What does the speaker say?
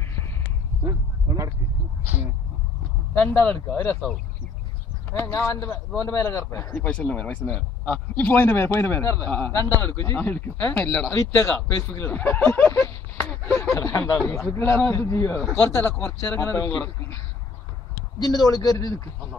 രണ്ടാളെടുക്കുക, അത് രസാവും. ഞാൻ ഓന്റെ മേലെ കയറട്ടെ. ഈ പൈസ മേലെ, പൈസ മേലെ. ആ, ഈ പോയിന്റ് മേലെ, പോയിന്റ് മേലെ. രണ്ടാളെടുക്കും. ഇല്ലടാ. വിറ്റേക്കാ ഫേസ്ബുക്കിൽ. കുറച്ചല്ല, കുറച്ചേരം ഇങ്ങനെ നിക്ക്. ഇതിന്റെ തോളിൽ കയറിട്ട് നിൽക്ക്.